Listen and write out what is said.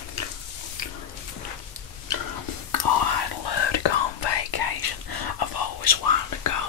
Oh, I'd love to go on vacation. I've always wanted to go.